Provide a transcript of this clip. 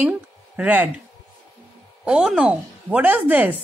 Red. Oh no, what is this?